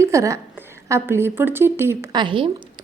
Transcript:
करा. आपली पुढची टीप आहे.